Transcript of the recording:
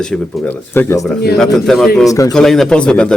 Się wypowiadać. Tak jest. Nie, Dobra, na ten temat, bo Skończmy. kolejne pozwy będę.